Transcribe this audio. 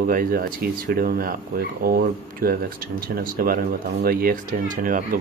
Guys आज की इस वीडियो में मैं आपको एक और जो है एक्सटेंशन है उसके बारे में बताऊंगा। ये एक्सटेंशन है आपके।